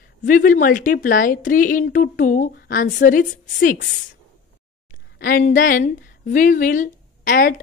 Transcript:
We will multiply 3 into 2, answer is 6. And then we will add